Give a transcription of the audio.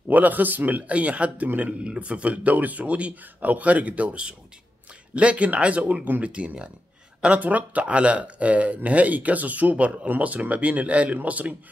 ولا خصم لأي حد من في الدوري السعودي أو خارج الدوري السعودي. لكن عايز أقول جملتين. يعني أنا اتفرجت على نهائي كاس السوبر المصري ما بين الأهلي المصري.